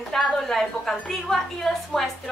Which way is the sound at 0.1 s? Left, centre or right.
Centre.